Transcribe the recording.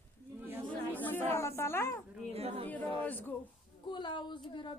اللہ تعالیٰ، یہِ رٲضۍ گوٚو۔ قل اعوذ برب۔